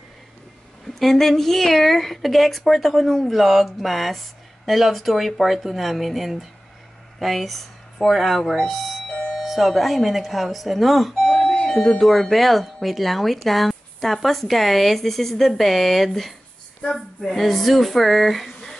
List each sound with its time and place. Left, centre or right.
0.9 s speech: centre
11.4 s doorbell: centre
12.0 s speech: centre